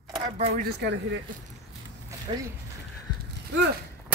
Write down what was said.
Alright, bro, we just gotta hit it. Ready? Ugh.